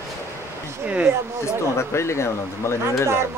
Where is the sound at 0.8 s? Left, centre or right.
Centre.